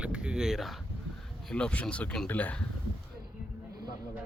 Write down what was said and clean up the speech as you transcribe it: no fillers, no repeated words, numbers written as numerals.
കയറാ, എല്ലാ ഓപ്ഷൻസൊക്കെ ഉണ്ട് അല്ലേ?